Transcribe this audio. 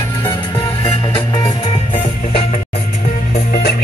(no speech)